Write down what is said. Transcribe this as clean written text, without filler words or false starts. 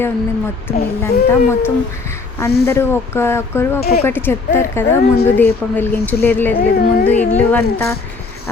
ఉంది మొత్తం ఇల్లంతా. మొత్తం అందరూ ఒక్కొక్కరు ఒక్కొక్కటి చెప్తారు కదా, ముందు దీపం వెలిగించు, లేదు లేదు లేదు ముందు ఇల్లు అంతా.